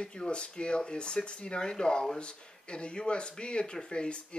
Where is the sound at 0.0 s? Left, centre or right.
Left.